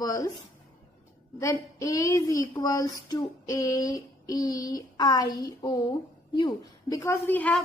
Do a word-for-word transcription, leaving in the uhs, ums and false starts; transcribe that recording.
Then A is equals to A, E, I, O, U, because we have.